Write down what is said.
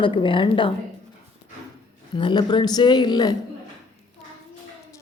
உனக்கு வேண்டாம், நல்ல ஃப்ரெண்ட்ஸே இல்லை.